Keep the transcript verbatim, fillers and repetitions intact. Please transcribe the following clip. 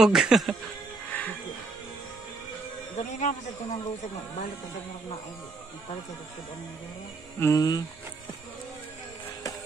Ganina pa sa tinang lusog na balik ko sa mga maay. Palit sa tukod ang guro. Mm.